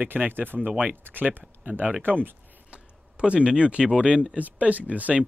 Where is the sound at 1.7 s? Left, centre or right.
Right.